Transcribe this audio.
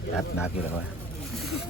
จัดหนักอยู่แล้ววะ